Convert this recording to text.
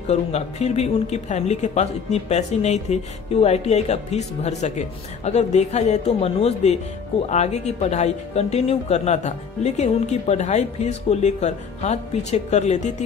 करूंगा। फिर भी उनकी फैमिली के पास इतनी पैसे नहीं थे कि वो ITI का फीस भर सके। अगर देखा जाए तो मनोज दे को आगे की पढ़ाई कंटिन्यू करना था, लेकिन उनकी पढ़ाई फीस को लेकर हाथ पीछे कर लेती थी।